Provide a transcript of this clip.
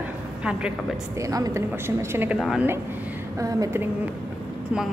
Pantry කබඩ්ස් තියෙනවා. මෙතනින් washing machine එක දාන්නේ. මෙතනින් මං.